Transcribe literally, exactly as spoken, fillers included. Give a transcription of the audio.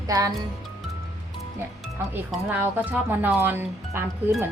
กัน เนี่ยทองเอกของเราก็ชอบมานอนตามพื้นเหมือน